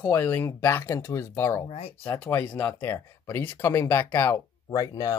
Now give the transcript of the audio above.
Coiling back into his burrow. Right. So that's why he's not there. But he's coming back out right now.